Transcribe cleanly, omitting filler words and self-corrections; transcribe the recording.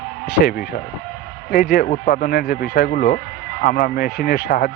সেই বিষয়। এই যে উৎপাদনের যে বিষয়গুলো আমরা মেশিনের সাহায্যে।